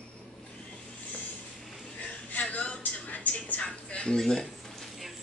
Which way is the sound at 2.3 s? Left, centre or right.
Left.